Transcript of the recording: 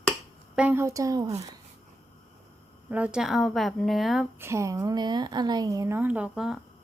แป้งข้าวเจ้าค่ะ เราจะเอาแบบเนื้อแข็งเนื้ออะไรอย่างเงี้ยเนาะเราก็